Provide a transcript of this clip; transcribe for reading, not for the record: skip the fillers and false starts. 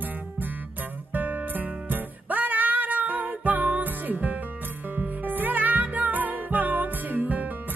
But I don't want to. I said I don't want to.